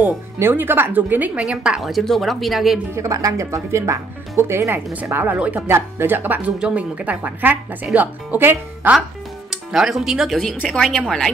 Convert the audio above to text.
Nếu như các bạn dùng cái nick mà anh em tạo ở trên Roblox Vinagame thì khi các bạn đăng nhập vào cái phiên bản quốc tế này thì nó sẽ báo là lỗi cập nhật. Được chưa? Các bạn dùng cho mình một cái tài khoản khác là sẽ được. Ok. Đó. Đó, để không tí nữa kiểu gì cũng sẽ có anh em hỏi là anh.